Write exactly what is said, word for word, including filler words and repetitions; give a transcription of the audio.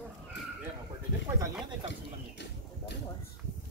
É, mas eu cortei depois, a linha dele tava em cima da minha. Antes.